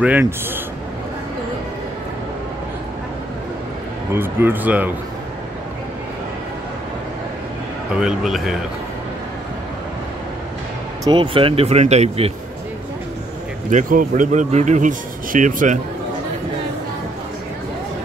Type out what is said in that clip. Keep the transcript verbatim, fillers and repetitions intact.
Brands whose goods are available here. Soaps and different type के, देखो बड़े बड़े ब्यूटीफुल शेप्स हैं।